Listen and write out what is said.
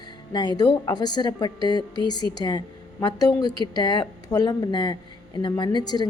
நான் ஏதோ அவசரப்பட்டு பேசிட்டேன், மற்றவங்க கிட்ட புலம்புனேன், என்னை மன்னிச்சிருங்க.